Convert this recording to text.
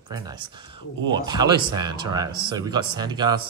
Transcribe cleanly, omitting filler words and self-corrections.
Very nice. Oh, Palossand. All right, so we got Sandygast,